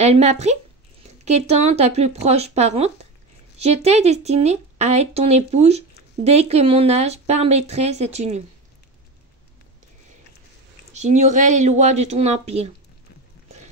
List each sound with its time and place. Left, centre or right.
0.0 s speech: right
10.9 s speech: right